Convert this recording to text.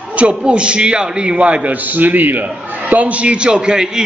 就不需要另外的施力了，东西就可以一。